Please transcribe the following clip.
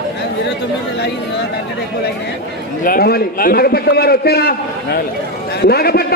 రావాలి. నాగపట్నం వారు వచ్చారా? నాగపట్నం.